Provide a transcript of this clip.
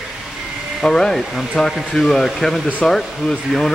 All right, I'm talking to Kevin Dessart, who is the owner